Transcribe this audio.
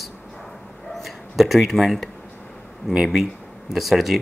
The treatment may be the surgery.